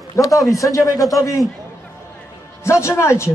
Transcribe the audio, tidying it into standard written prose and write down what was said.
Gotowi, sędziowie gotowi. Zaczynajcie.